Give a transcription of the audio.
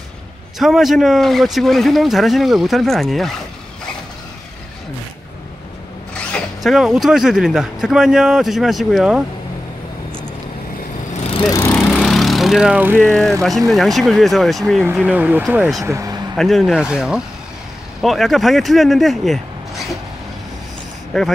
처음 하시는 것 치고는 이 정도면 잘하시는 걸 못하는 편 아니에요. 예. 잠깐만, 오토바이 소리 들린다. 잠깐만요. 조심하시고요. 네. 언제나 우리의 맛있는 양식을 위해서 열심히 움직이는 우리 오토바이 아저씨들 안전운전하세요. 약간 방향 틀렸는데? 예. 약간